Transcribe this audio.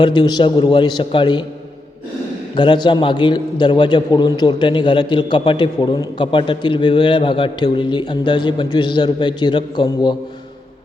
भर दिवसा गुरुवारी सकाळी घराचा मागील दरवाजा फोडून चोरट्यांनी घरातील कपाटे फोडून कपाटातील वेगवेगळ्या भागात ठेवलेली अंदाजे 25,000 रुपयाची रक्कम व.